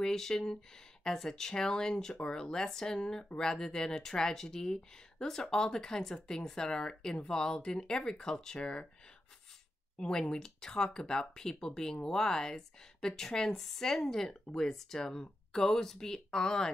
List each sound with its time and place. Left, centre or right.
0.0 s speech: centre
9.9 s speech: centre